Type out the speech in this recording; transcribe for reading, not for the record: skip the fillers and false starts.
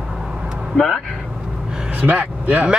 Max? It's Mac, yeah.